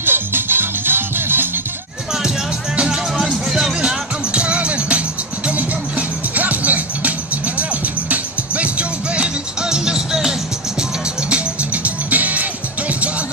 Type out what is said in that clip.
Come on, y'all. Stand around, watch the show now. I'm coming. Come on, come, help me. Make your baby understand. Don't try.